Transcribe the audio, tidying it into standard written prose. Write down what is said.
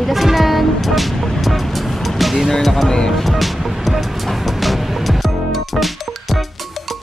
Pangasinan. Dinner na kami.